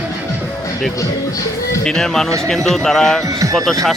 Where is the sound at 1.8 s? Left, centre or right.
Centre.